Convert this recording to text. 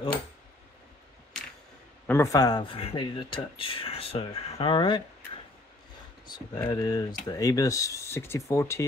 Oh, number 5 needed a touch. So, all right. So that is the Abus 64Ti.